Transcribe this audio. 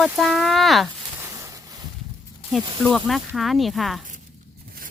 จ้า เห็ดปลวกนะคะนี่ค่ะ